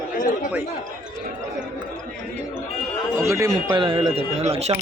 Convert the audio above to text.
1.30 వేలు చెప్పిన. లక్ష.